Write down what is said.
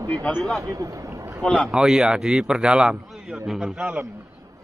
Digali lagi tuh kolam. Oh iya, diperdalam. Oh iya, diperdalam.